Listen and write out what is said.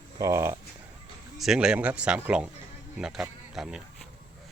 ก็ เสียงแหลมครับ3กล่องนะครับตามนี้